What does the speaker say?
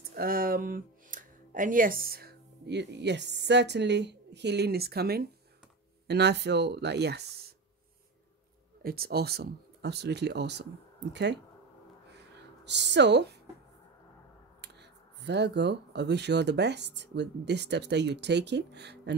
And yes, certainly healing is coming. And I feel like, yes, it's awesome. Absolutely awesome. Okay. So, Virgo, I wish you all the best with these steps that you're taking. And